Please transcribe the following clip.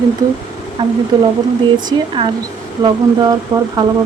আমি কিন্তু লবণও দিয়েছি। আর লবণ দেওয়ার পর ভালোভাবে।